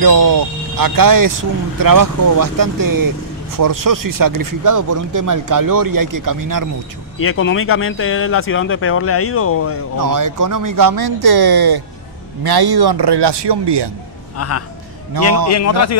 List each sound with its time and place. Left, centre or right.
0.0 s speech: right
7.2 s speech: left
9.9 s speech: right
15.4 s speech: left